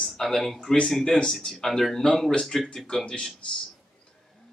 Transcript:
And an increase in density under non-restrictive conditions.